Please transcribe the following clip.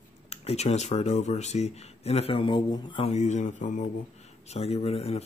They transferred over. See, NFL Mobile. I don't use NFL Mobile, so I get rid of NFL.